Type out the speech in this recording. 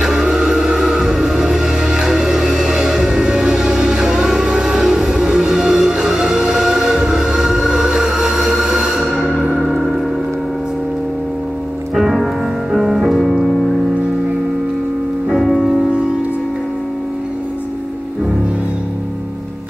(no speech)